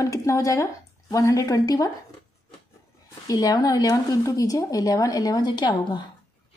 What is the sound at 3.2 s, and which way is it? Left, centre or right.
Speech, left.